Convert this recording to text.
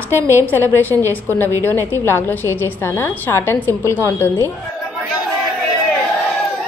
Last time మేము celebration చేసుకున్న వీడియోని అయితే వ్లాగ్లో షేర్ చేస్తాను. షార్ట్ అండ్ సింపుల్గా ఉంటుంది.